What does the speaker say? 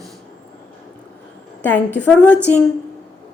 Thank you for watching.